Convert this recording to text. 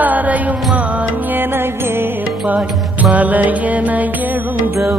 யாரையும் மான் என ஏற்பாய் மலையென எழுந்த.